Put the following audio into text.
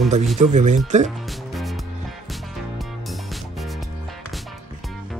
Vite ovviamente.